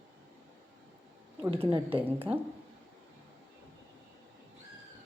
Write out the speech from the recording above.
ఉడికినట్టే ఇంకా.